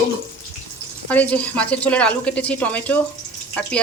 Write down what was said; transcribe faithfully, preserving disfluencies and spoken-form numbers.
আর এই যে মাছের ঝোলের আলু কেটেছি, টমেটো আর পেঁয়াজ।